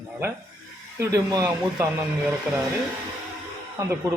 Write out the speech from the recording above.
இவருடைய மூத்த அண்ணன் இறக்குறாரு. அந்த குடும்பம்.